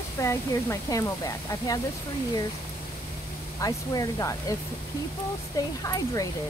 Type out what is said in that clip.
Bag, here's my CamelBak. I've had this for years. I swear to God, if people stay hydrated,